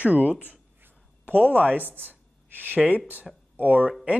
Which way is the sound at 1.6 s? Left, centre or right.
Right.